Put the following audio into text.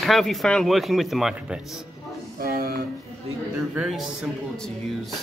How have you found working with the micro:bits? They're very simple to use.